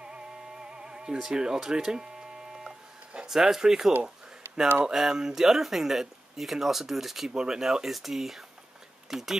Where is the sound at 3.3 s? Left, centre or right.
Centre.